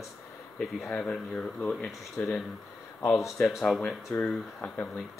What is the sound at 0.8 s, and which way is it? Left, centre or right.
Speech, centre.